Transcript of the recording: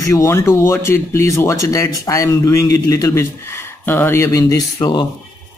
If you want to watch it, please watch that. I am doing it little bit hurry up in this. So.